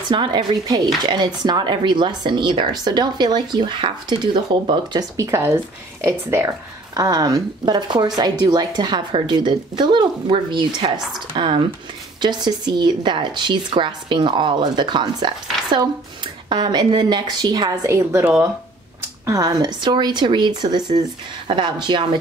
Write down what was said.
It's not every page and it's not every lesson either. So don't feel like you have to do the whole book just because it's there. But of course I do like to have her do the little review test just to see that she's grasping all of the concepts. So, and then next she has a little story to read. So this is about